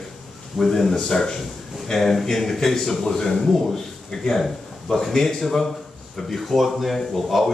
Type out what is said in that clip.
Within the section. And in the case of Blazen Муж, again, Бахметьево, Обиходное will always